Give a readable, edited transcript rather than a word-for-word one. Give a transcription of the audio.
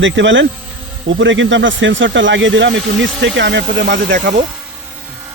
দেখতে পেলেন উপরে কিন্তু আমরা সেন্সরটা লাগিয়ে দিলাম। একটু নিচ থেকে আমি আপনাদের মাঝে দেখাবো।